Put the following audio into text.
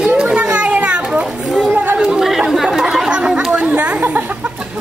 Hindi mo na kaya na po. Hindi na kami move on na.